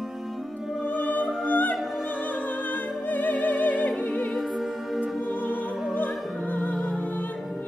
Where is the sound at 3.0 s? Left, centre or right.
Left.